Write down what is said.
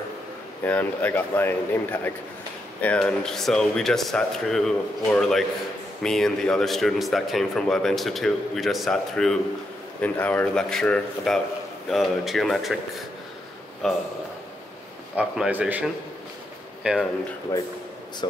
And I got my name tag. And so we just sat through, or like me and the other students that came from Webb Institute, we just sat through an hour lecture about geometric optimization. And like, so.